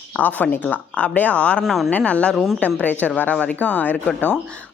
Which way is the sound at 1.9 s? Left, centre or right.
Left.